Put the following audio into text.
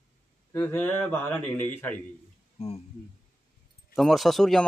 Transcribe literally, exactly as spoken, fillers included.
ତେଣୁ ସେ ବାହାରେ ନେଇକି ନେଇକି ଛାଡ଼ି ଦେଇଛି। ହୁଁ। ତମର ଶ୍ୱଶୁର।